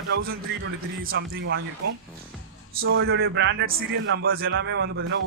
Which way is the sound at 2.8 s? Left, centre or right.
Right.